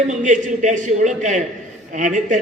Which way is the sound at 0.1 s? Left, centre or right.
Right.